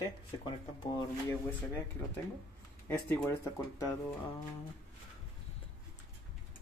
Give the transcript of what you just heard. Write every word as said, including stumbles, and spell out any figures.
Se conecta por vía U S B, aquí lo tengo. Este igual está conectado a...